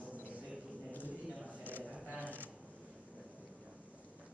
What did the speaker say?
ในพื้นที่จังหวัดชายแดนภาคใต้